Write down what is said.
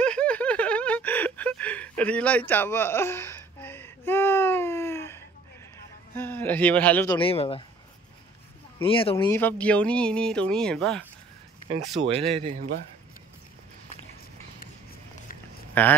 นาทีไล่จับอ่ะ นาทีมาถ่ายรูปตรงนี้มา เนี่ยตรงนี้แป๊บเดียวนี่ตรงนี้เห็นป่ะ ยังสวยเลยเห็นป่ะ